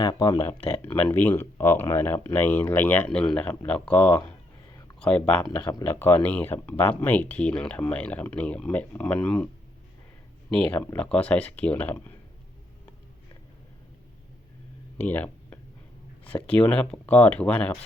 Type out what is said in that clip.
น้าป้อมนะครับ แต่มันวิ่งออกมานะครับในระยะหนึ่งนะครับ แล้วก็ ค่อย buff นะครับ แล้วก็นี่ครับ buff มาอีกทีหนึ่งทำไมนะครับ นี่ไม่มัน นี่ครับ แล้วก็ใช้ skill นะครับ นี่นะครับ skill นะครับก็ถือว่านะครับ